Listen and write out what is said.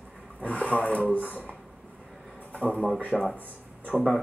and piles of mugshots. About